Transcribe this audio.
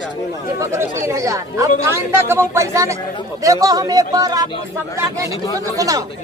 ये पकड़ो 3000। अब आइंदा कभी पैसा नहीं। देखो हम एक बार आपको समझा के, सुनो सुनो।